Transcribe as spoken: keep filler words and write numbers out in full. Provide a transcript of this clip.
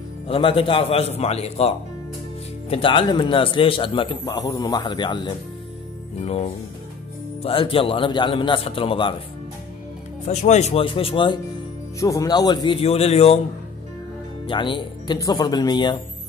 أنا ما كنت أعرف أعزف مع الإيقاع، كنت أعلم الناس. ليش؟ قد ما كنت مقهور إنه ما حدا بيعلم، إنه فقلت يلا أنا بدي أعلم الناس حتى لو ما بعرف. فشوي شوي شوي شوي، شوفوا من أول فيديو لليوم يعني كنت صفر بالمية.